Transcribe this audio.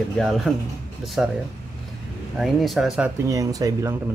Jalan besar ya. Nah, ini salah satunya yang saya bilang teman.